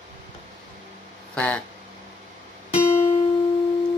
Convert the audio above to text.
Pha.